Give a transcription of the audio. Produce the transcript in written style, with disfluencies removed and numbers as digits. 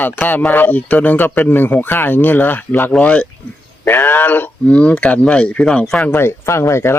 ถ้ามาอีกตัวหนึ่งก็เป็น 165 อย่างนี้เหรอ หลักร้อย แม่น กันไว้ พี่น้องฟังไว้ ฟังไว้ก็ได้